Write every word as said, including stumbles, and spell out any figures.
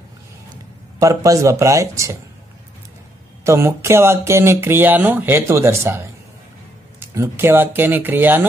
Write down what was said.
Purpose વપરાય છે. તો મુખ્ય વાક્યની ક્રિયાનો હેતુ દર્શાવે. મુખ્ય વાક્યની ક્રિયાનો.